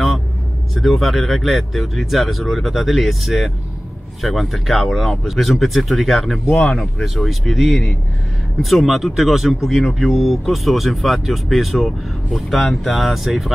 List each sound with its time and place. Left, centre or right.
0.7 s speech: centre